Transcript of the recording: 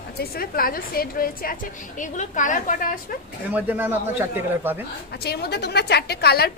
আচ্ছা, এর সাথে প্লাজো সেট রয়েছে। আচ্ছা, এগুলো কালার কটা আসবে? এর মধ্যে ম্যাম আপনার চারটে কালার পাবেন। আচ্ছা, এর মধ্যে তোমরা চারটে কালার।